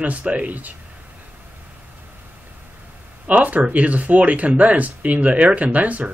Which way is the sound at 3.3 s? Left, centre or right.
Right.